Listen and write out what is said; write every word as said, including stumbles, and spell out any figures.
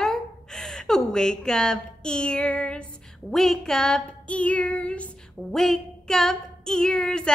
Wake up ears, wake up ears, wake up ears.